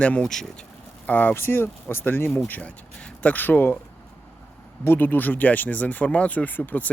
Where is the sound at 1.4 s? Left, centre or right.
Left.